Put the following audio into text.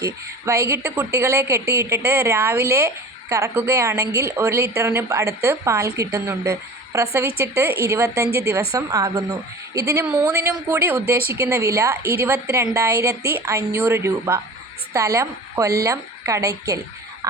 വൈകിട്ട് കുട്ടികളെ കെട്ടിയിട്ടിട്ട് രാവിലെ കറക്കുകയാണെങ്കിൽ 1 ലിറ്ററിന് അടുത്ത് പാൽ കിട്ടുന്നുണ്ട്. പ്രസവിച്ചിട്ട് 25 ദിവസം ആകുന്നു. ഇതിന് മൂന്നിനും കൂടി ഉദ്ദേശിക്കുന്ന വില 22,500 രൂപ. സ്ഥലം കൊല്ലം കടയ്ക്കൽ.